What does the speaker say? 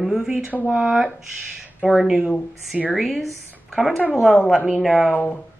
Movie to watch or a new series. Comment down below and let me know.